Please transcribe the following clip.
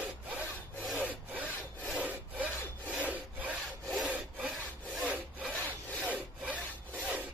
(no speech)